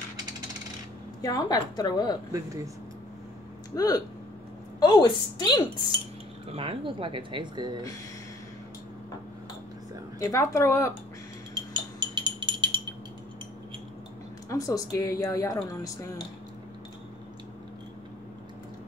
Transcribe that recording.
You all, I'm about to throw up. Look at this. Look. Oh, it stinks. Mine looks like it tastes good. So if I throw up, I'm so scared, you all. You all don't understand.